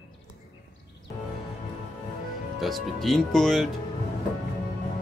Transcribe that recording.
Das Bedienpult.